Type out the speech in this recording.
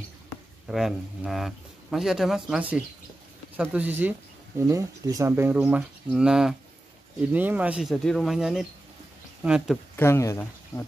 Keren. Nah, masih ada Mas, masih satu sisi ini di samping rumah. Nah, ini masih jadi rumahnya ini ngadep gang ya, ta?